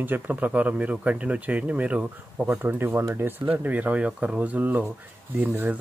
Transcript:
నేను చెప్పిన ప్రకారం మీరు కంటిన్యూ చేయండి. మీరు ఒక 21 డేస్లో అంటే 21 రోజుల్లో దీని.